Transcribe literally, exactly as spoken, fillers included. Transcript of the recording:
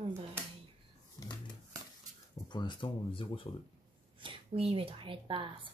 Bah, Bon, pour l'instant, zéro sur deux. Oui, mais t'inquiète pas.